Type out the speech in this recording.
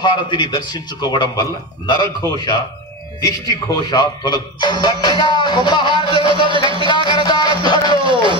హారతిని దర్శించుకోవడం వల్ల నరఘోష, దిష్టిఘోష తొలగు. గట్టిగా కుంభహారతి జరుగుతుంది, గట్టిగా కరతాళ ధ్వనులు.